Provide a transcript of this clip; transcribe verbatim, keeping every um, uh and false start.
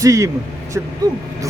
сім, чи, ну,